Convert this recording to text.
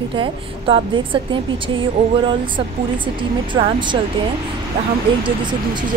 है। तो आप देख सकते हैं पीछे ये ओवरऑल सब पूरी सिटी में ट्राम्स चलते हैं। हम एक जगह से दूसरी।